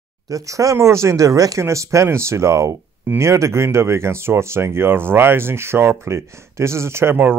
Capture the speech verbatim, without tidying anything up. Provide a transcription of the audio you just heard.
The tremors in the Reykjanes Peninsula near the Grindavik and Svartsengi are rising sharply. This is a tremor.